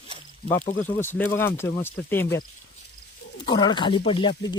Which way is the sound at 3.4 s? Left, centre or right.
Centre.